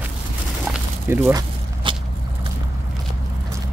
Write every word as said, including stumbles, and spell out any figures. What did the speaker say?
이리 와.